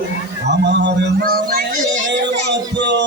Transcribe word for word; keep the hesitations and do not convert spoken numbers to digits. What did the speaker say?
আমার মায়ের মতো।